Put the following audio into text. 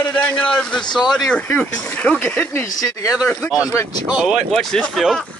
Had it hanging over the side here, he was still getting his shit together and it just went chop. Oh, wait, watch this, Phil.